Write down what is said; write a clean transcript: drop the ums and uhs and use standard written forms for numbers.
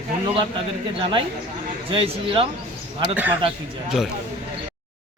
ধন্যবাদ তাদেরকে জানাই। জয় শ্রীরাম, ভারত মাতা কি জয়। জয়।